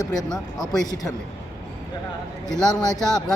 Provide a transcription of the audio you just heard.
प्रयत्न अपयशी ठरले. जिल्हा रुग्णालयाच्या अपघात.